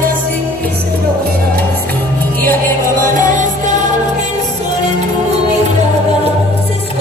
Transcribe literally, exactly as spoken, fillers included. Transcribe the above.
Y celosas, y a que no amanezca el sol en tu mirada se.